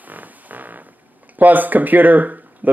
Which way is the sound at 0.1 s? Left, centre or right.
Right.